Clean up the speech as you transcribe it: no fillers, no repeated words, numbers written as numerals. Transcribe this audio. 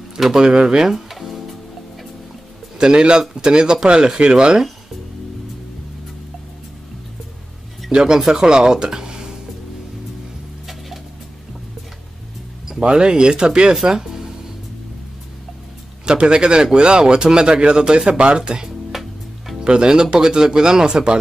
Lo podéis ver bien. Tenéis dos para elegir, ¿vale? Yo aconsejo la otra. ¿Vale? Y esta pieza hay que tener cuidado, porque esto es metacrilato todo y se parte. Pero teniendo un poquito de cuidado no se parte.